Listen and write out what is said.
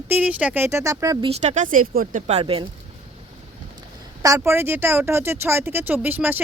30 টাকা, এটাতে আপনারা 20 টাকা সেভ করতে পারবেন। তারপরে যেটা, ওটা হচ্ছে 6 থেকে 24 মাসের।